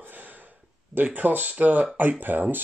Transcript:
They cost £8.